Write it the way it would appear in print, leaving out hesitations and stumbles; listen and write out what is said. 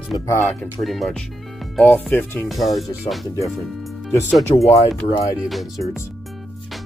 In the pack, and pretty much all 15 cards are something different. Just such a wide variety of inserts.